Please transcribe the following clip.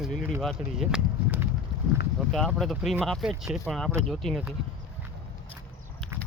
લીલડી વાસળી છે. તો કે આપણે તો ફ્રીમાં આપે જ છે, પણ આપણે જોતી નથી.